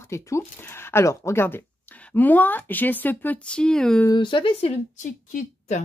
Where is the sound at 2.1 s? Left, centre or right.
Left; by 4.0 s centre.